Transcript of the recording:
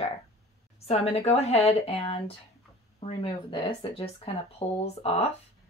So I'm going to go ahead and remove this. It just kind of pulls off.